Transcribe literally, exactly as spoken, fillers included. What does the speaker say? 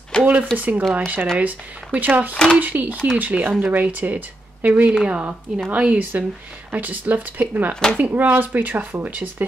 All of the single eyeshadows, which are hugely, hugely underrated. They really are. You know, I use them. I just love to pick them up. And I think Raspberry Truffle, which is this